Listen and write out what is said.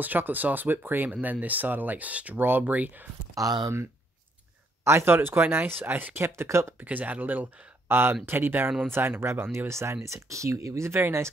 Chocolate sauce, whipped cream, and then this sort of like strawberry. I thought it was quite nice. I kept the cup because it had a little teddy bear on one side and a rabbit on the other side, and it said cute. It was a very nice.